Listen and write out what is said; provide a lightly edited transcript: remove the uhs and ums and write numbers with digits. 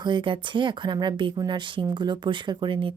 হয়ে গেছে। এখন আমরা বেগুন আর শিমগুলো পরিষ্কার করে নিচ্ছি।